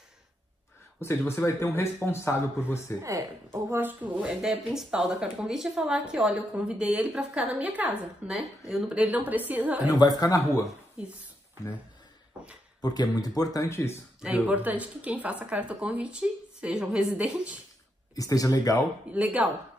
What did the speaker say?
Ou seja, você vai ter um responsável por você. É, eu acho que a ideia principal da carta convite é falar que, olha, eu convidei ele para ficar na minha casa, né? Ele não precisa. Ele não vai ficar na rua. Isso. Né? Porque é muito importante isso. É importante que quem faça a carta convite seja um residente. Esteja legal. Legal.